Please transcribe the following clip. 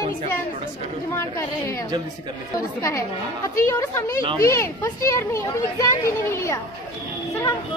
Exam demand कर रहे हैं। जल्दी से कर लीजिए। उसका है। अब 3 इयर्स हमने दिए फर्स्ट ईयर में ही, अभी एग्जाम भी नहीं लिया सर। हम।